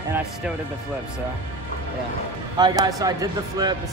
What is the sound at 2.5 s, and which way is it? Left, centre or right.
Speech, centre.